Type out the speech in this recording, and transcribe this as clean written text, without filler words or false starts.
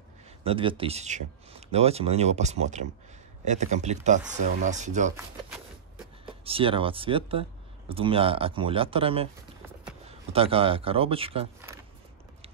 на 2000. Давайте мы на него посмотрим. Эта комплектация у нас идет серого цвета с двумя аккумуляторами. Вот такая коробочка.